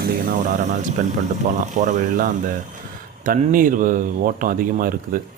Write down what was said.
வந்தீங்கன்னா ஒரு அரை நாள் ஸ்பெண்ட் பண்ணிட்டு போகலாம். போகிற வழியெல்லாம் அந்த தண்ணீர் ஓட்டம் அதிகமாக இருக்குது.